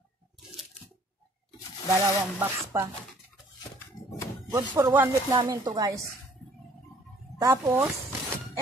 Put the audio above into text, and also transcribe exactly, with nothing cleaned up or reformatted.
Dalawang box pa. Good for one week namin to, guys. Tapos,